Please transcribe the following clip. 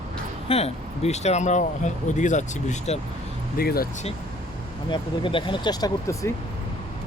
হ্যাঁ, ব্রিজটার আমরা এখন ওইদিকে যাচ্ছি, ব্রিজটার দিকে যাচ্ছি। আমি আপনাদেরকে দেখানোর চেষ্টা করতেছি।